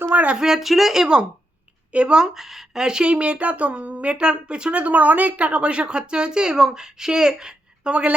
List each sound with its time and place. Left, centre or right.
0.1 s speech: right
0.3 s speech: centre
1.9 s speech: right
2.3 s speech: centre; by 4.8 s right
4.8 s speech: right